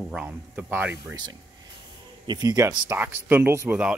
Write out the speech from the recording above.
Around the body bracing. If you got stock spindles without